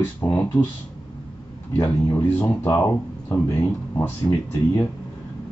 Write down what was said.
Dois pontos e a linha horizontal também, uma simetria.